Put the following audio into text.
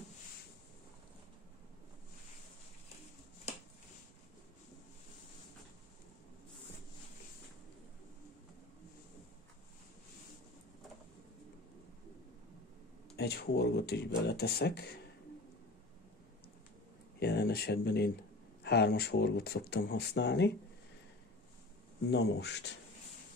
Egy horgot is beleteszek. Jelen esetben én 3-as horgot szoktam használni. Na most.